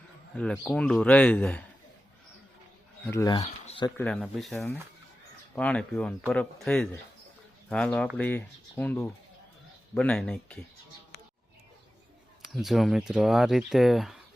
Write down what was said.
એટલે કુંડું રહી જાય, એટલે સકલાના બિચારાને પાણી પીવાનું પરબ થઈ જાય. હાલો, આપણી કુંડું બનાવી નાખી. જો મિત્રો, આ રીતે.